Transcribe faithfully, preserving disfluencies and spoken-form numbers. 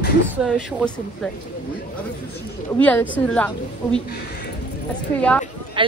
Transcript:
Plus euh, churros, s'il vous plaît. Oui, avec ceci. Oui, avec celui-là. Oui. Est-ce qu'il y a?